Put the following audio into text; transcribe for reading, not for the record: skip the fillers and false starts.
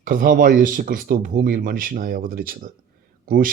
കർത്താവായ യേശു ക്രിസ്തു ഭൂമിയിൽ മനുഷ്യനായി അവതരിച്ചത്. ക്രൂശിൽ.